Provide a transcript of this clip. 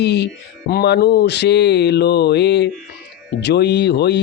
মানুষে লয়ে জয়ী।